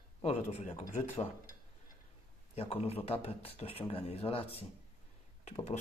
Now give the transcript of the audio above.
Może to służyć jako brzytwa, jako nóż do tapet, do ściągania izolacji, czy po prostu.